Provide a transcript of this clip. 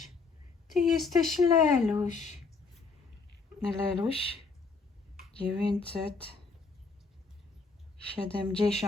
Ty jesteś Leluś. Leluś 970.